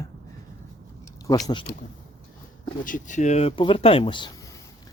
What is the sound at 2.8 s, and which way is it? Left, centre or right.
Speech, left.